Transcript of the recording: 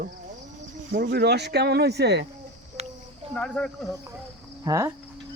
মুরব্বি, রস কেমন হয়েছে? হ্যাঁ।